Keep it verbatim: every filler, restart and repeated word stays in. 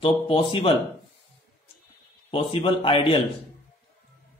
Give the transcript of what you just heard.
तो possible possible ideal.